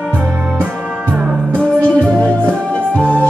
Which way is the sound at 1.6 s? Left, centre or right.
Left.